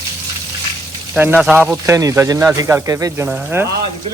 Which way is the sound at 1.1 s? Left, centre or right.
Centre.